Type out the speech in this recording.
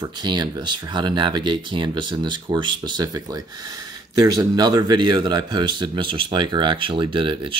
For Canvas, for how to navigate Canvas in this course specifically. There's another video that I posted. Mr. Spiker actually did it. It